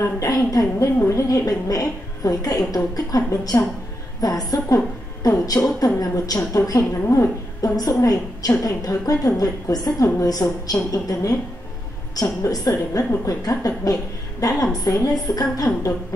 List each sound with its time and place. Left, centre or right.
0.0 s a woman's voice: left
4.7 s a woman's voice: left
5.5 s a woman's voice: left